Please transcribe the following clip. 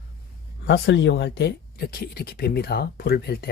낫을 이용할 때 이렇게 이렇게 벱니다. 풀을 벨 때.